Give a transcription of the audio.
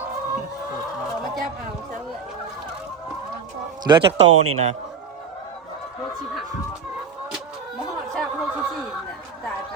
เอามาจับเอาซะเลย เหลือจักโตนี่นะ 65 บ่ฮอดซ้ำ 64 นี่แหละ จ่ายไ